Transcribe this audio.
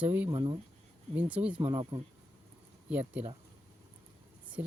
म्हणू, विंचवीच म्हणू आपण या हत्तीला.